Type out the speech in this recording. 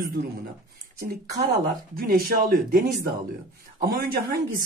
Durumuna. Şimdi karalar güneşi alıyor, deniz de alıyor. Ama önce hangisi?